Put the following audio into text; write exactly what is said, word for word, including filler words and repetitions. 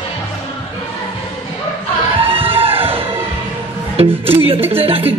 Do you think that I could?